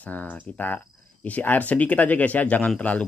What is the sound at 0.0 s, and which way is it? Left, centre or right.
Speech, centre.